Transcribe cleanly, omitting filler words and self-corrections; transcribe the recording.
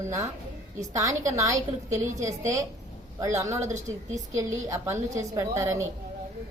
ఈ స్థానిక నాయకులకు తెలియజేస్తే వాళ్ళు అన్నోళ్ళ దృష్టికి తీసుకెళ్లి ఆ పనులు చేసి పెడతారని.